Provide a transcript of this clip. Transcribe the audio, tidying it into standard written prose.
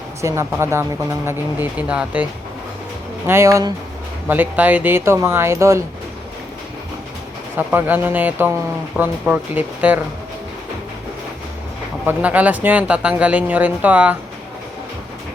Kasi napakadami ko nang naging DT dati. Ngayon, balik tayo dito mga idol. Sa pag ano na itong front fork lifter. Pag nakalas nyo yan, tatanggalin nyo rin to ha.